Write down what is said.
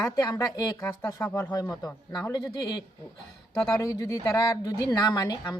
যাতে আমরা এই কাজটা সফল হয় মতন, না হলে যদি এই তদারকি যদি তারা যদি না মানে।